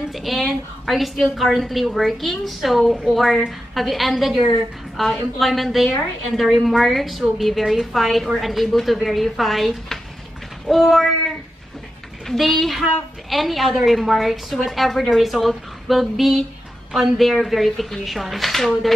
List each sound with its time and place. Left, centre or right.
0.1 s a woman's voice: centre
10.7 s a woman's voice: centre